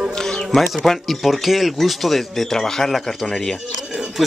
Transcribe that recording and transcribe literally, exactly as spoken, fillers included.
Maestro Juan, ¿y por qué el gusto de, de trabajar la cartonería? Pues